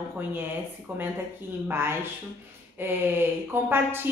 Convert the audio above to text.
Conhece, comenta aqui embaixo e compartilha.